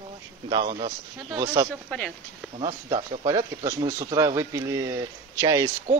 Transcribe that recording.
Да, у нас все в порядке. У нас, да, все в порядке, потому что мы с утра выпили чай с кофе.